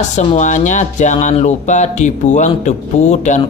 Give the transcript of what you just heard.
Semuanya jangan lupa dibuang debu dan